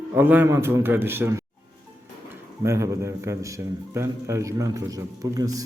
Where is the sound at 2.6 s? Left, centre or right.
Centre.